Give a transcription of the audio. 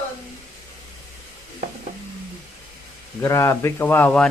Grabe, kawawa.